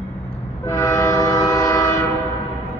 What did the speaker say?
(no speech)